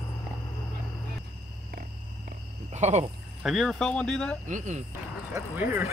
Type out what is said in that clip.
Oh. Have you ever felt one do that? Mm-mm. That's weird.